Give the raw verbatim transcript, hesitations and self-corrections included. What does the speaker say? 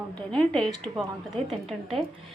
ఉంటేనే టేస్ట్ బాగుంటుంది తింటుంటే.